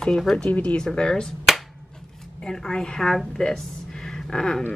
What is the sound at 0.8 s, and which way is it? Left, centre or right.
Speech, centre.